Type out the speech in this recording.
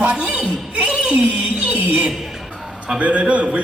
คาเมนไรเดอร์